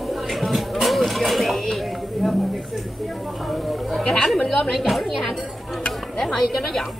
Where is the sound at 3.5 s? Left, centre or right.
Centre.